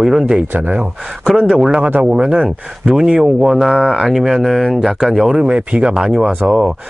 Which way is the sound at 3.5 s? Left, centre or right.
Centre.